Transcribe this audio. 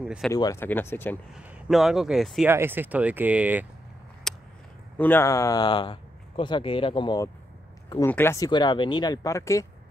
Ingresar igual hasta que nos echen. No, algo que decía es esto de que una cosa que era como un clásico era venir al parque.